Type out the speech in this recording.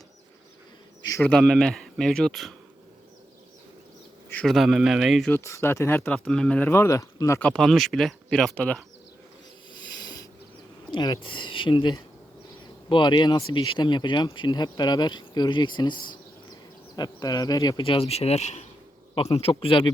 Şurada meme mevcut. Şurada meme mevcut. Zaten her tarafta memeler var da bunlar kapanmış bile bir haftada. Evet, şimdi bu arıya nasıl bir işlem yapacağım? Şimdi hep beraber göreceksiniz. Hep beraber yapacağız bir şeyler. Bakın çok güzel bir